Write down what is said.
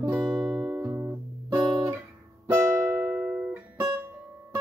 (no speech)